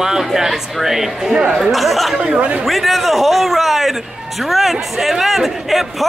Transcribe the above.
Wildcat is great. Yeah, it was actually running. We did the whole ride drenched, and then it